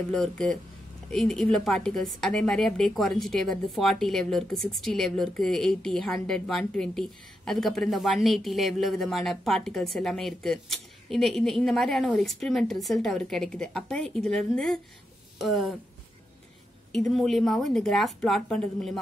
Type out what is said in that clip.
எவ்வளோ இருக்குது, இவ்வளோ பார்ட்டிகல்ஸ். அதே மாதிரி அப்படியே குறைஞ்சிட்டே வருது. 40ல் எவ்வளோ இருக்குது, 60ல் எவ்வளோ இருக்குது, 80, 100, 120, அதுக்கப்புறம் இந்த 180ல் எவ்வளோ விதமான பார்ட்டிகல்ஸ் எல்லாமே இருக்குது. இந்த மாதிரியான ஒரு எக்ஸ்பெரிமெண்ட் ரிசல்ட் அவருக்கு கிடைக்குது. அப்போ இதுலேருந்து இது மூலியமாகவும் இந்த கிராஃப் பிளாட் பண்ணுறது மூலியமாகவும்.